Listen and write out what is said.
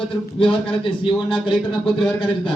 व्यवहार करायचे, सीओना, कलेक्टरना पत्र व्यवहार करायचे होता.